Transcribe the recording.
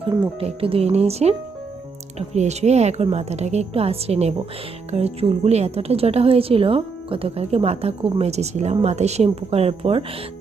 এখন মুখটা একটু ধুয়ে নিয়েছি, ফ্রেশ হয়ে এখন মাথাটাকে একটু আঁচড়ে নেব, কারণ চুলগুলি এতটা জটা হয়েছিল। গতকালকে মাথা খুব মেজেছিলাম, মাথায় শ্যাম্পু করার পর।